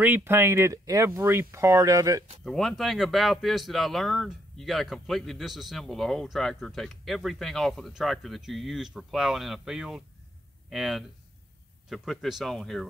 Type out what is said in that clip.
Repainted every part of it. The one thing about this that I learned, you got to completely disassemble the whole tractor, take everything off of the tractor that you use for plowing in a field, and to put this on here.